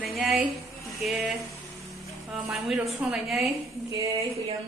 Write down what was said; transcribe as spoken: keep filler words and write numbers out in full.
Nainai hingke mai mui rok songlainai hingke yang.